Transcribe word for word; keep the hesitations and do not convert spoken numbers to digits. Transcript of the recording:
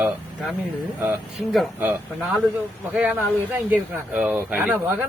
தமிழ், சிங்களம், இப்ப நாலு வகையான ஆளுங்க தான் இங்க இருக்கிறாங்க. ஆனா வகை.